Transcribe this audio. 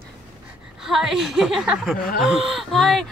Hi. Hi.